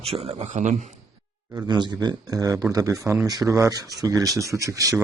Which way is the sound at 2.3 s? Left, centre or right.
Right.